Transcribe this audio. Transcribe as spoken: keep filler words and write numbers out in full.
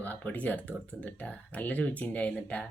പൊടി ചേർത്ത് കൊടുത്തിട്ടുണ്ട് കേട്ടോ. നല്ല രുചി ഉണ്ടായിരുന്നു കേട്ടോ.